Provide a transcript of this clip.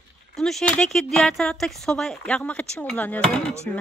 Bunu şeydeki diğer taraftaki soba yakmak için kullanıyoruz, onun için mi?